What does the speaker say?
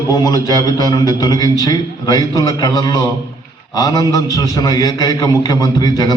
భూముల జాబితా నుండి తొలగించి రైతుల కళ్ళల్లో ఆనందం చూసిన ఏకైక ముఖ్యమంత్రి జగన్.